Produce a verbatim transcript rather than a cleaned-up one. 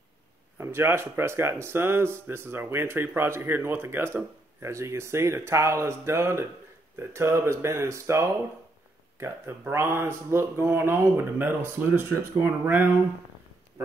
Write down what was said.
I'm Josh with Prescott and Sons. This is our Windtree project here in North Augusta. As you can see, the tile is done, the, the tub has been installed. Got the bronze look going on with the metal Saluda strips going around.